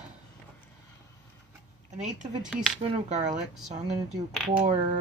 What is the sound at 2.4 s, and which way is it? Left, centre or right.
Speech, centre.